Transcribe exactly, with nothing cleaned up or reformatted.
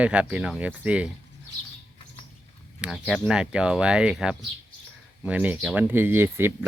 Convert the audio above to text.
อครับพี่น้อง FC แคปหน้าจอไว้ครับ เมื่อนี้กับวันที่ยี่สิบ